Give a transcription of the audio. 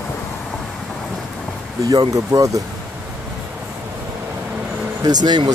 The younger brother. His name was